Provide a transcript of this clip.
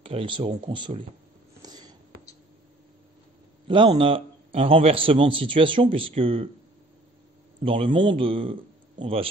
car ils seront consolés. Là, on a un renversement de situation, puisque dans le monde, on va